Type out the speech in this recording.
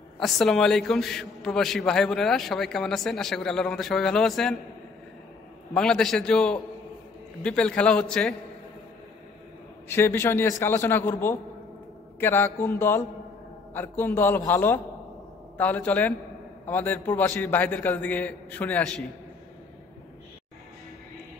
আসসালামু আলাইকুম প্রবাসী ভাই বোনেরা, সবাই কেমন আছেন? আশা করি আল্লাহর রহমতে সবাই ভালো আছেন। বাংলাদেশে যে বিপিএল খেলা হচ্ছে সে বিষয় নিয়ে আজকে আলোচনা করব, কেরা কোন দল আর কোন দল ভালো। তাহলে চলেন আমাদের প্রবাসী ভাইদের কাছ থেকে শুনে আসি।